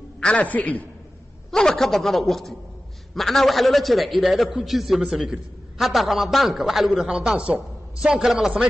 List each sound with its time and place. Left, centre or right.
0.2 s a man's voice: centre
1.5 s a man's voice: centre
7.2 s speech: centre